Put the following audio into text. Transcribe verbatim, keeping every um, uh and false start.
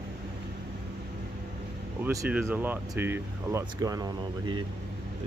Obviously there's a lot to, a lot's going on over here.